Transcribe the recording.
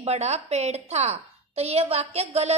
बड़ा पेड़ था, तो ये वाक्य गलत।